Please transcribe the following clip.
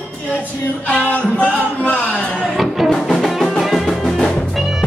Get you out of my mind.